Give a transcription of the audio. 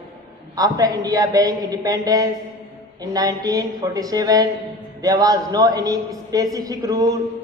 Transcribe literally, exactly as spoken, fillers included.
After India being independence in nineteen forty-seven, there was no any specific rule.